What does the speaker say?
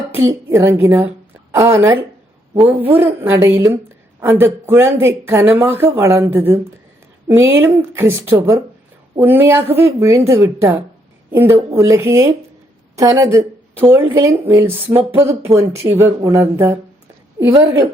ஆற்றில் இறங்கினார். ஆனால் ஒவ்வொரு நடையிலும் அந்த குழந்தை கனமாக வளர்ந்தது. மேலும் கிறிஸ்டோபர் உண்மையாகவே விழுந்து விட்டார். இந்த உலகையே தனது தோள்களின் மேல் சுமப்பது போன்று இவர் உணர்ந்தார். இவர்கள்.